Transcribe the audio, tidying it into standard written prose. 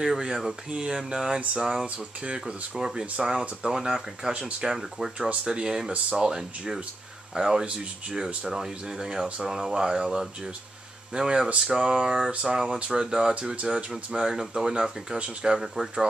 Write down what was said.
Here we have a PM9 silence with kick with a scorpion silence, a throwing knife, concussion, scavenger, quick draw, steady aim, assault, and juice. I always use juice. I don't use anything else. I don't know why. I love juice. Then we have a scar, silence, red dot, 2 attachments, magnum, throwing knife, concussion, scavenger, quick draw,